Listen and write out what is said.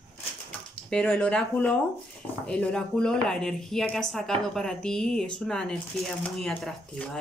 Pero el oráculo, la energía que ha sacado para ti es una energía muy atractiva.